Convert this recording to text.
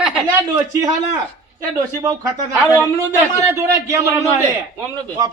અલ્યા ડોશી હા ના, એ ડોશી બહુ ખતરનાક છે. હારું, અમનું બે. તમારા જોડે ગેમ રમે. અમનું બે, અમનું બે.